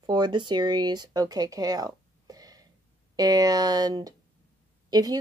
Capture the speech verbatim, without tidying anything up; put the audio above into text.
For the series O K K O. And if you